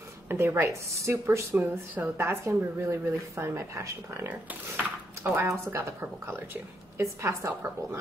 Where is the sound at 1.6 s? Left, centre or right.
Right.